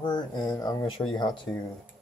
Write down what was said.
And I'm going to show you how to